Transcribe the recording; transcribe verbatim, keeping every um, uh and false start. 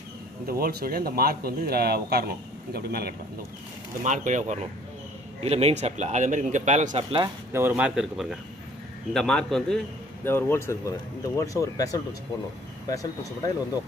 இந்த ஹோல்ஸ் வழியாக இந்த மார்க் வந்து இதில் உட்காரணும். இங்கே அப்படி மேலே கட்டுறோம், இந்த இந்த மார்க் வழியாக உட்காரணும். இதில் மெயின் ஷாஃப்ட்டில். அதே மாதிரி இங்கே பேலன்ஸ் ஷாஃப்ட்டில் இந்த ஒரு மார்க் இருக்குது பாருங்கள். இந்த மார்க் வந்து இந்த ஒரு ஹோல்ஸ் இருக்குது பாருங்கள். இந்த ஹோல்ஸை ஒரு ஸ்பெஷல் டூல்ஸ் போடணும். ஸ்பெஷல் டூல்ஸ் போட்டால் இதில் வந்து.